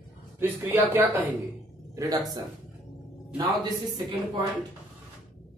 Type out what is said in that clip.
तो इस क्रिया क्या कहेंगे? Reduction. Now this is second point.